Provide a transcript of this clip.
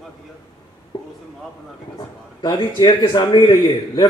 दिया और उसे माँ बना के घर से बाहर। दादी चेयर के सामने ही रहिए, लेफ्ट।